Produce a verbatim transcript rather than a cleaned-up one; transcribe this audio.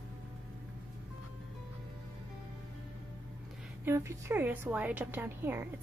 Now if you're curious why I jumped down here, it's